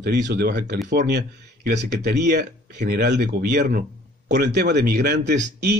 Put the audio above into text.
Fronterizos de Baja California y la Secretaría General de Gobierno, con el tema de migrantes y